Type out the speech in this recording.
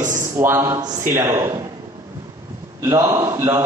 This is one syllable. Long, long.